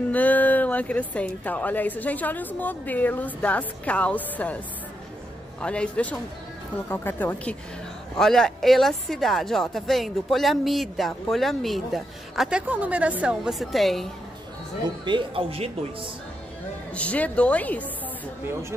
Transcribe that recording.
Não acrescenta. Olha isso, gente, olha os modelos das calças. Olha isso, deixa eu colocar o cartão aqui. Olha a elasticidade, ó, tá vendo? Poliamida, poliamida. Até qual numeração você tem? Do P ao G2. G2? Do P ao G2.